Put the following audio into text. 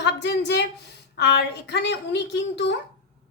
ভাবছেন যে, আর এখানে উনি কিন্তু